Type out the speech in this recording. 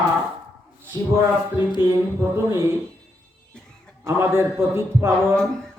শিবরাত্রিতে প্রথমে আমাদের পতিত পাবন।